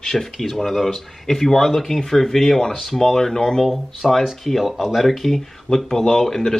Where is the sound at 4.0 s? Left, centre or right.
Centre.